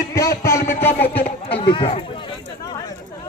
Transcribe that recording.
त्या तालमीचा, मोतीबाग तालमीचा.